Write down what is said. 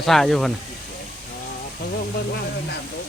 ซ่าอยู่พุ่น ไปเบิ่งเบิ่งน้ำ